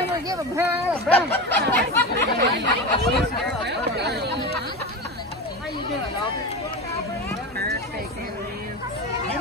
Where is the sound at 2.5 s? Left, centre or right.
Right.